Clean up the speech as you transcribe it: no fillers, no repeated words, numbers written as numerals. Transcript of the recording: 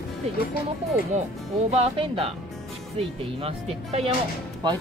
で、横の方もオーバーフェンダーついていまして、タイヤもホワイト